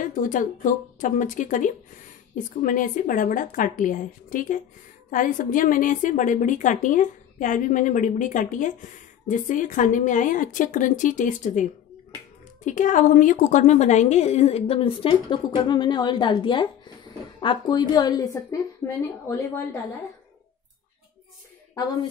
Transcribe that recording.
2 चम्मच के करीब इसको मैंने ऐसे बड़ा बड़ा काट लिया है। ठीक है, सारी सब्जियां मैंने ऐसे बड़े बड़ी काटी हैं, प्याज भी मैंने बड़ी बड़ी काटी है, जिससे ये खाने में आए अच्छे क्रंची टेस्ट दे। ठीक है, अब हम ये कुकर में बनाएंगे एकदम इंस्टेंट। तो कुकर में मैंने ऑयल डाल दिया है, आप कोई भी ऑयल ले सकते हैं, मैंने ऑलिव ऑयल डाला है। अब हम